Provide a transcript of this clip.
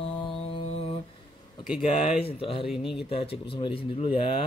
Oke guys, untuk hari ini kita cukup sampai di sini dulu ya.